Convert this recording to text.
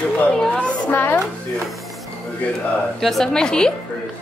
Smile. Do you want stuff in my teeth?